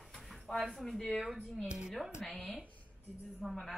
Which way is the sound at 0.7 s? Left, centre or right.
Centre.